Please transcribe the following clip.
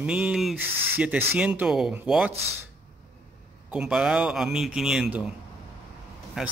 1700 watts comparado a 1500.